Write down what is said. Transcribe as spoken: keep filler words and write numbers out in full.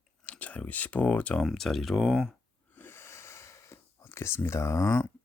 자, 여기 십오 점짜리로 얻겠습니다.